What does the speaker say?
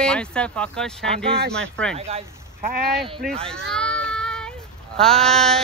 Myself Akash and he is my friend. Hi, please. Hi.